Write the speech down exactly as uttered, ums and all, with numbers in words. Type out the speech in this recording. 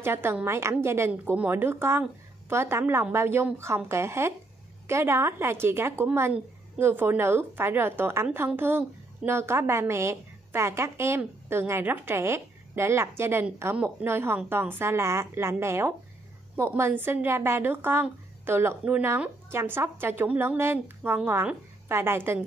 Cho từng mái ấm gia đình của mỗi đứa con với tấm lòng bao dung không kể hết. Kế đó là chị gái của mình, người phụ nữ phải rời tổ ấm thân thương, nơi có ba mẹ và các em từ ngày rất trẻ để lập gia đình ở một nơi hoàn toàn xa lạ, lạnh lẽo. Một mình sinh ra ba đứa con, tự lực nuôi nấng, chăm sóc cho chúng lớn lên, ngoan ngoãn và đầy tình.